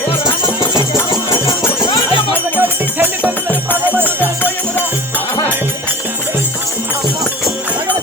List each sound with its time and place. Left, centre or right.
2.6 s music: right